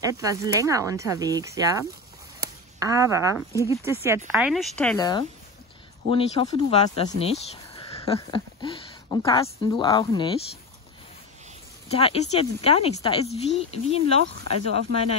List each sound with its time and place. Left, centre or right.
0.0 s speech: centre
2.8 s speech: centre
4.9 s speech: centre
11.9 s speech: left
14.2 s speech: right